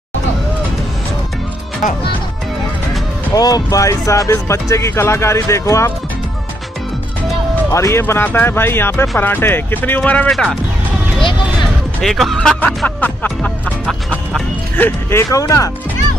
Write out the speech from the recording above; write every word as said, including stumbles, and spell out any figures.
ओ भाई साहब, इस बच्चे की कलाकारी देखो आप। और ये बनाता है भाई यहाँ पे पराठे। कितनी उम्र है बेटा? एक एक एक ना।